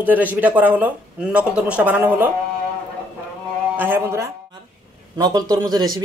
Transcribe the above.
রেসিপিটা করা হলো, নকল তরমুজটা বানানো হলো। আর হ্যাঁ বন্ধুরা, নকল তরমুজের রেসিপি।